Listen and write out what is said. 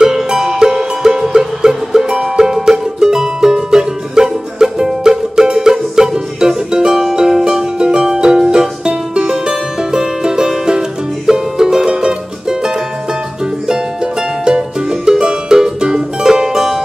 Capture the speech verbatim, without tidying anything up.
(no speech)